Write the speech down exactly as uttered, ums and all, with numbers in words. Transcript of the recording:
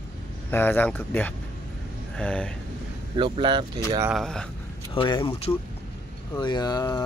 Là răng cực đẹp. Đấy. Lốp láp thì à, hơi ấy một chút, hơi uh,